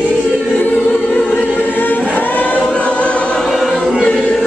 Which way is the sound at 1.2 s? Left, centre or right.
Left.